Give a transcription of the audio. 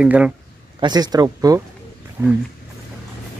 Tinggal kasih strobo.